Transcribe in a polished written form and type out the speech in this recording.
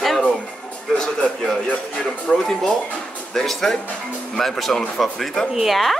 Daarom. Dus wat heb je? Je hebt hier een proteinbal. Deze twee. Mijn persoonlijke favorieten. Ja.